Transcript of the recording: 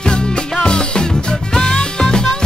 Took me all to the garden of.